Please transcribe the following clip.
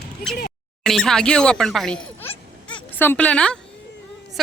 आणि हा घेऊ आपण पाणी. संपलं ना?